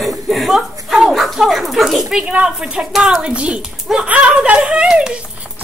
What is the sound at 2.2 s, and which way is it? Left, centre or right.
Speech, centre.